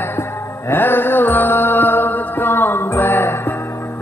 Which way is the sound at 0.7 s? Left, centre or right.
Left.